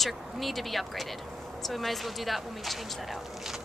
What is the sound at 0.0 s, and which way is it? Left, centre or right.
A woman's voice, centre.